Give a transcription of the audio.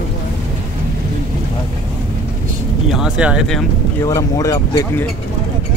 यहाँ से आए थे हम, ये वाला मोड़ आप देखेंगे।